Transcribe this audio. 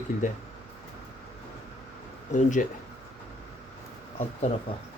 Şekilde önce alt tarafa.